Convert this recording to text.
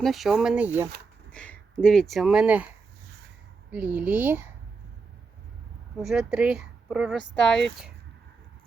Ну, що в мене є? Дивіться, у мене лілії вже три проростають.